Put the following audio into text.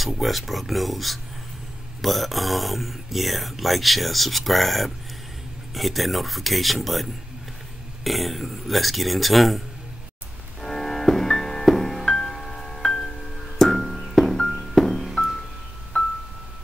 Westbrook news. But yeah, like, share, subscribe, hit that notification button, and let's get in tune.